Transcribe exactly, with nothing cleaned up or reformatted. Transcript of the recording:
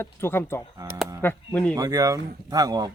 ทุกคำตอบ อ่า นะมื้อนี้ บางทีทางออก